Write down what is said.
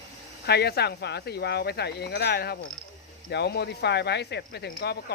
ใครจะสั่งฝา4วาล์วไปใส่เองก็ได้นะครับผม เดี๋ยว modify ไปให้เสร็จไปถึงก็ประกอบ